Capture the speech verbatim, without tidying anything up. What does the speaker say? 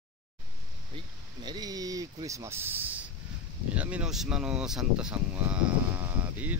はい、メリークリスマス。南の島のサンタさんはビール。